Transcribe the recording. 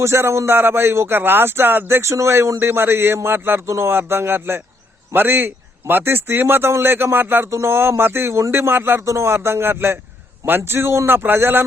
శరం ఉందారా భయ్? ఒక రాష్ట్ర అధ్యక్షునివై ఉండి మరి ఏం మాట్లాడుతున్నావో అర్థం కావట్లే. మరి మతి స్థీమతం లేక మాట్లాడుతున్నావా, మతి ఉండి మాట్లాడుతున్నావో అర్థం కావట్లే. మంచిగా ఉన్న ప్రజలను.